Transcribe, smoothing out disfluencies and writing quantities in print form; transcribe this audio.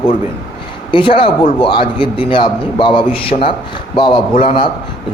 করবেন। এছাড়াও বলবো, আজকের দিনে আপনি বাবা বিশ্বনাথ, বাবা ভোলানাথ,